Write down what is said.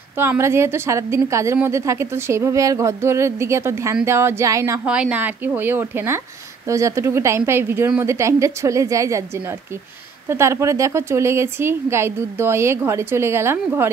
তো আমরা যেহেতু সারাদিন কাজের মধ্যে থাকি, তো সেইভাবে আর ঘর দুয়ারের দিকে এত ধ্যান দেওয়া যায় না, হয় না আর কি, হয়ে ওঠে না। তো যতটুকু টাইম পাই ভিডিওর মধ্যে টাইমটা চলে যায়, যার জন্য আর কি। তো তারপরে দেখো চলে গেছি গাই দুধ দয়ে ঘরে চলে গেলাম। ঘরে।